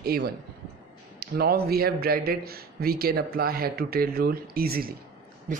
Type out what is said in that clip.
A1. Now we have dragged it, we can apply head to tail rule easily.